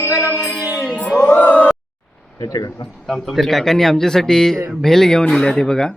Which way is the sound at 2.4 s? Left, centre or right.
Left.